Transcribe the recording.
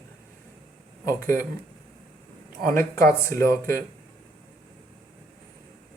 ওকে, অনেক কাজ ছিল। ওকে।